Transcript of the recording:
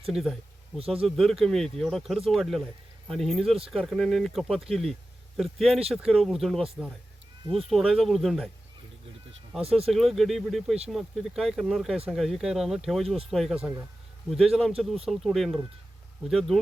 अडचणीत आहे. ऊसाचं दर कमी आहे, एवढा खर्च वाढलेला आहे आणि हिने जर कारखान्याने कपात केली तर ते आणि शेतकऱ्यावर भुर्दंड बसणार आहे. ऊस तोडायचा भुर्दंड आहे. असं सगळं गडी बिडी पैसे मागते, ते काय करणार काय सांगा? हे काय रानात ठेवायची वस्तू आहे का सांगा? उद्याच्याला आमच्यात ऊसाला तोड येणार होती. उद्या दोन.